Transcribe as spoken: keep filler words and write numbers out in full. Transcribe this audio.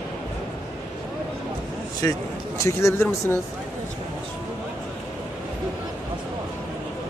Şey, çekilebilir misiniz?